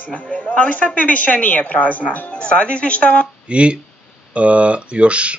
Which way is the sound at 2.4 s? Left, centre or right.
Left.